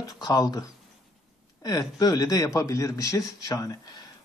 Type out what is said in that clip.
Kaldı. Evet, böyle de yapabilirmişiz. Şahane.